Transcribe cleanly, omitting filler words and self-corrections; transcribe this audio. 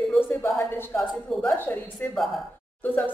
फेफड़ों से बाहर निष्कासित होगा, शरीर से बाहर। तो सबसे